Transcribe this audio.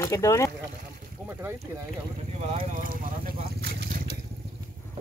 මොකෙද්ද ඕනේ? ඔක්කොම එක සයිස් එක නෑ ඒක අවුල. බලාගෙන මරන්න එපා.